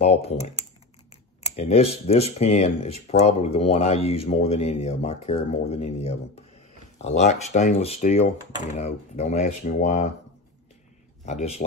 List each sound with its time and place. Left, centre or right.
0.0 s speech: centre
11.2 s speech: left